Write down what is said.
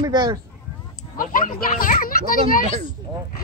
Bears. No gummy bears. No gummy bears.